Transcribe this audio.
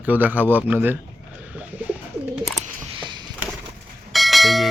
কেউ দেখাবো আপনাদের। এই।